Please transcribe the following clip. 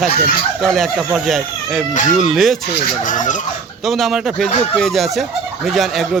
থাকেন তাহলে একটা পর্যায়ে ভিউ লেস হয়ে যাবে বন্ধুরা। তো বন্ধু, আমার একটা ফেসবুক পেজ আছে মিজান অ্যাগ্রো।